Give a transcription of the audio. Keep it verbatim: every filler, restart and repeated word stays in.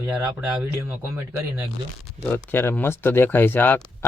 યાર, આપણે આ વિડીયોમાં કોમેન્ટ કરી નાખજો. તો અત્યારે મસ્ત દેખાય છે આ.